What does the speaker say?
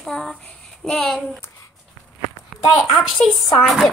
Then they actually signed it.